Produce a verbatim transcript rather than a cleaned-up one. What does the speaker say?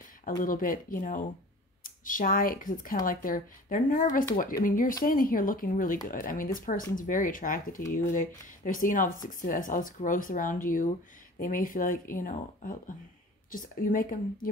a little bit, you know, shy, because it's kind of like they're they're nervous of what, I mean, you're standing here looking really good. I mean, this person's very attracted to you. They, they're seeing all the success, all this growth around you. They may feel like, you know, uh, just you make them, you're